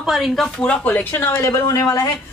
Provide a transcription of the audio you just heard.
पर इनका पूरा कलेक्शन अवेलेबल होने वाला है।